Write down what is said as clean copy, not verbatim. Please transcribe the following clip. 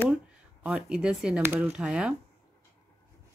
और इधर से नंबर उठाया।